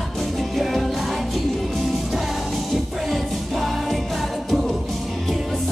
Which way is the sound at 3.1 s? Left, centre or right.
Centre.